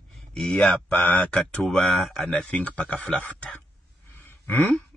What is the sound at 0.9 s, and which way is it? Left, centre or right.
Speech, left.